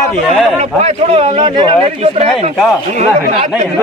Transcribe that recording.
भी है। थोड़ा है इनका नहीं।